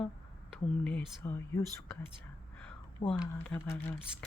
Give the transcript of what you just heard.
동네에서 유숙하자. 와라바라스카.